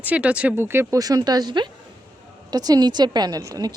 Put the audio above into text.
এটা হচ্ছে বুকের পোষণটা আসবে, এটা হচ্ছে নিচের প্যানেলটা নাকি।